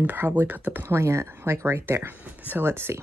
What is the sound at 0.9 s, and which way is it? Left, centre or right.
Speech, right.